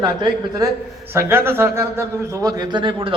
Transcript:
नातेवाईक मित्र सगळ्यांना सहकार जर तुम्ही सोबत घेतलं नाही पुढे.